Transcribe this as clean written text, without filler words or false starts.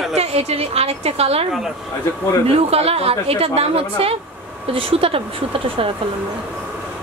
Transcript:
এটার আরেকটা colour, blue colour. আর এটার দাম হচ্ছে, ওই যে সুতাটা সরা ফেললাম না।